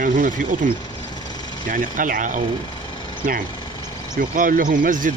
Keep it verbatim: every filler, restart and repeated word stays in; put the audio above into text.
هنا في أطم، يعني قلعة أو نعم، يقال له مسجد.